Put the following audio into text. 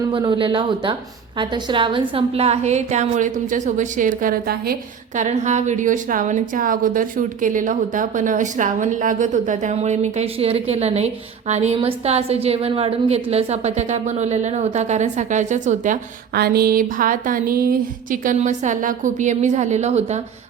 बनवलेला होता. आता श्रावण संपला आहे, त्यामुळे तुमच्यासोबत शेअर करत आहे, कारण हा व्हिडिओ श्रावणच्या अगोदर शूट केलेला होता, पण श्रावण लागत होता, त्यामुळे मी काही शेअर केला नाही. आणि मस्त असं जेवण वाढून घेतलं. चपात्या काय बनवलेल्या नव्हता, कारण सकाळच्याच होत्या. आणि भात आणि चिकन मसाला खूप यम्मी झालेला होता.